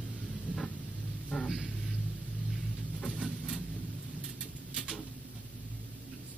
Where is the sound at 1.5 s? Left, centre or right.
Centre.